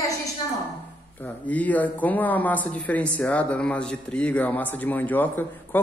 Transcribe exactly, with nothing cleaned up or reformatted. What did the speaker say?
A gente na mão. Tá. E como é uma massa diferenciada, uma massa de trigo, é uma massa de mandioca, qual